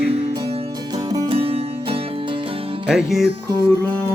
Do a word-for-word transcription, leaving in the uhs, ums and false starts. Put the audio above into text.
Eğip kuru.